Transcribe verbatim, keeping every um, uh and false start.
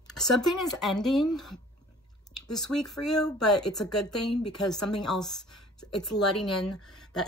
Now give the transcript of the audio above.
Something is ending this week for you, but it's a good thing because something else, it's letting in that.